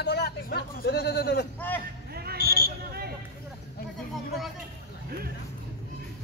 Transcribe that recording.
Bola, tembak. Tuh, tuh, tuh, tuh, tuh.